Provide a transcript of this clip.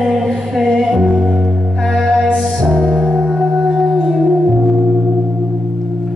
Anything I saw you.